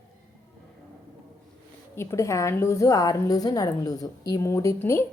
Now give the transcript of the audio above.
ఇప్పుడు hand loose, arm loose, నడుము loose ఈ మూడింటిని.